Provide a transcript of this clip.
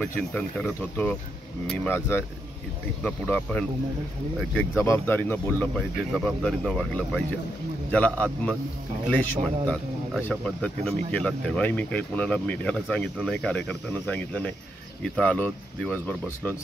चिंतन करत होतो. मी माझा इथनं पुढं आपण एक जबाबदारीनं बोललं पाहिजे, जबाबदारीनं वागलं पाहिजे, ज्याला आत्मक्लेश म्हणतात, अशा पद्धतीनं मी केला. तेव्हाही मी काही कुणाला मीडियाला सांगितलं नाही, कार्यकर्त्यांना सांगितलं नाही. इथं आलो, दिवसभर बसलो.